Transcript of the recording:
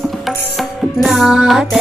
నా.